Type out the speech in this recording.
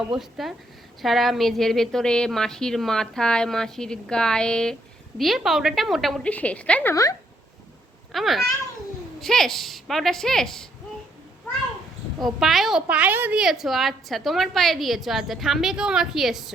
অবস্থা সারা মেঝের ভেতরে, মাসির মাথায়, মাসির গায়ে দিয়ে পাউডারটা মোটামুটি শেষ, তাই না মা? আমার শেষ, পাউডার শেষ। ও পায়েও দিয়েছো, আচ্ছা তোমার পায়ে দিয়েছো, আচ্ছা ঠাম্মিকেও মাখিয়ে এসছো।